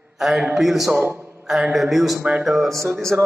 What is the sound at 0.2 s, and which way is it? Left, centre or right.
A man's voice, centre.